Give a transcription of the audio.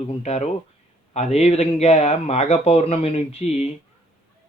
ఉంటారో అదేవిధంగా మాఘ పౌర్ణమి నుంచి.